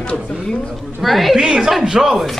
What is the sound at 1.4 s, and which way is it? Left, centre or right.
Speech, centre.